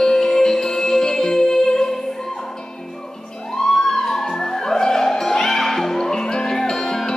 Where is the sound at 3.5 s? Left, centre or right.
Centre.